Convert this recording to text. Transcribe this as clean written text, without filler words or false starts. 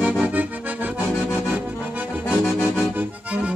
(no speech)